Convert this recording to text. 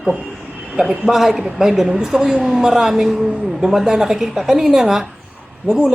Ko. Kapitbahay, kapitbahay, ganun. Gusto ko yung maraming dumadaan nakikita. Kanina nga, nagulat.